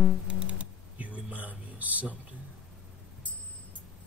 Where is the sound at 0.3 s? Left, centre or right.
Right.